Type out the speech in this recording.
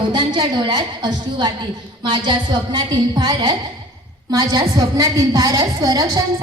योद्धांच्या डोळ्यात अश्रू वाहतील. माझ्या स्वप्नातील भारत, माझ्या स्वप्नातील भारत संरक्षण.